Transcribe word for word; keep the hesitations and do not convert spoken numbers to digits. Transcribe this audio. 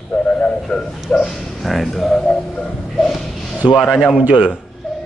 Nah, itu. Suaranya muncul.